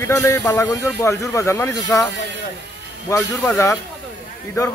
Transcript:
এটা হলো এই বালাগঞ্জের বোয়ালজুর বাজার, না নি চাচা? বোয়ালজুর বাজার। ঈদর।